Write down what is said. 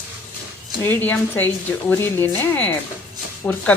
Medium size ಉರಿಲಿನೇ ಹುರ್ಕ.